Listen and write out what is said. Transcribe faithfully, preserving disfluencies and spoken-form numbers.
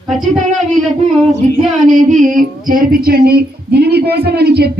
ఖచ్చితంగా వీళ్ళకు విద్య అనేది చేర్పించండి. దీనికోసం అని చెప్పి.